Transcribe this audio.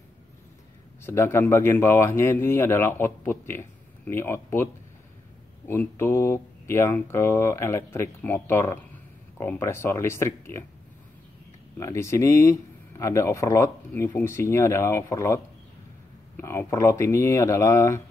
Sedangkan bagian bawahnya ini adalah output ya. Ini output untuk yang ke elektrik motor, kompresor listrik ya. Nah, di sini ada overload. Ini fungsinya adalah overload. Nah, overload ini adalah